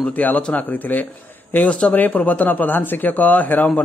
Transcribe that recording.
ସ୍ମୃତି ଆଲୋଚନା କରିଥିଲେ। ଏହି ଉତ୍ସବରେ ପୂର୍ବତନ ପ୍ରଧାନ ଶିକ୍ଷକ ହେରମ୍ବ।